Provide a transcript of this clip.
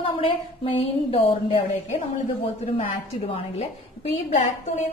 നമ്മുടെ മെയിൻ ഡോറിന്റെ അവിടെയൊക്കെ നമ്മൾ ഇതുപോലത്തെ ഒരു മാറ്റ് ഇടുവാണെങ്കിൽ, ഇപ്പൊ ഈ ബ്ലാക്ക് തുണി.